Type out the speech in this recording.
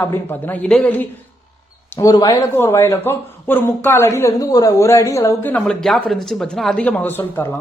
அப்படின்னு பார்த்தீங்கன்னா இடைவெளி ஒரு வயலுக்கும் ஒரு வயலுக்கும் ஒரு 3/4 அடியில இருந்து ஒரு அடி அளவுக்கு நம்மளுக்கு கேப் இருந்துச்சு பார்த்தீங்கன்னா அதிக மகசூல் தரலாம்.